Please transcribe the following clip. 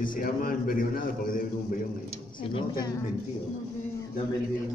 Se llama embrionado porque debe haber un embrión ahí. Si no, te han mentido. Te han mentido.